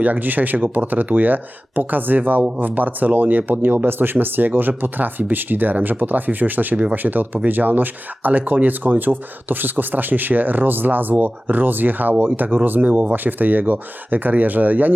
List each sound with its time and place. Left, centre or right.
0.0 s speech: right